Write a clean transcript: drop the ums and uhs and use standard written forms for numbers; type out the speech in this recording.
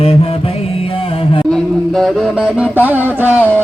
എന്തൊരു മണിതാജ.